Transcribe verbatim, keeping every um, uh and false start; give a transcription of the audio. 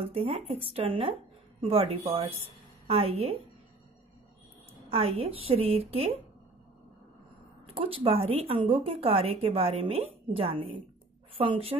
बोलते हैं external body parts. आइए आइए शरीर के कुछ बाहरी अंगों के कार्य के बारे में जानें। फंक्शन।